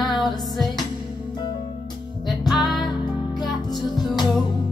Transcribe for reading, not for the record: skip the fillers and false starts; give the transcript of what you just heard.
Now to say that I got to throw.